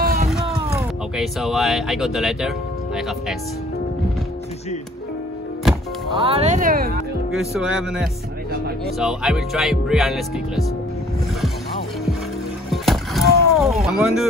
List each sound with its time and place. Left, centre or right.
0.0 s a sound: right
0.3 s speech: centre
6.2 s speech: centre
7.2 s music: centre
12.7 s rowboat: centre
13.8 s music: centre